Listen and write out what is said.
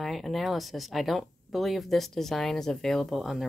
My analysis, I don't believe this design is available on their